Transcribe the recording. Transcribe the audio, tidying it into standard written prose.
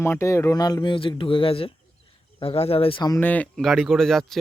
মাঠে Ronald music ঢুকে গেছে দেখা যাচ্ছে, আর এই সামনে গাড়ি করে যাচ্ছে।